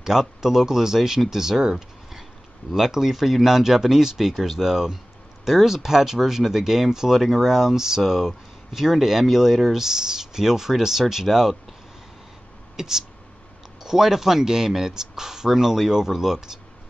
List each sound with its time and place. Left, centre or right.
0.0 s speech: centre
2.7 s speech: centre
12.7 s speech: centre